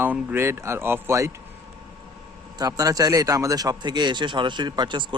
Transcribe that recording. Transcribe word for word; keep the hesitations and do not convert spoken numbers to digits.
Red R off white. তো আপনারা চাইলে এটা আমাদের শপ থেকে এসে সরাসরি পারচেস।